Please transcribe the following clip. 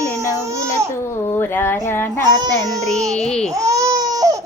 నవ్వులతో రారా నా తండ్రి.